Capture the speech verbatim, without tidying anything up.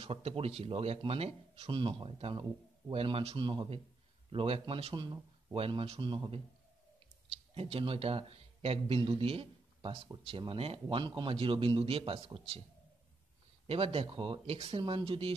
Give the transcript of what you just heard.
শর্তে পড়েছি লগ এক মানে শূন্য হয়, তার মানে ওয়াইয়ের মান শূন্য হবে। লগ এক মানে শূন্য, ওয়াইয়ের মান শূন্য হবে। এর জন্য এটা এক বিন্দু দিয়ে পাস করছে, মানে one comma zero বিন্দু দিয়ে পাস করছে। এবার দেখো, এক্সের মান যদি